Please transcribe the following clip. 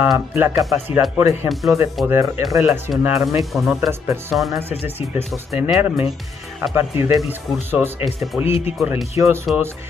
La capacidad, por ejemplo, de poder relacionarme con otras personas, es decir, de sostenerme a partir de discursos políticos, religiosos.